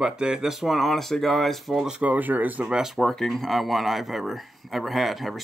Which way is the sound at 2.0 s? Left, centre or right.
Right.